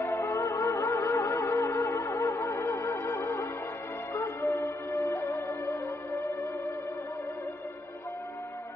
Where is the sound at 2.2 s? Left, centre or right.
Left.